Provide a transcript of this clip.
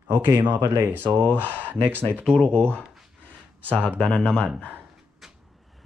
Okay mga padlay, so next na ituturo ko sa hagdanan naman.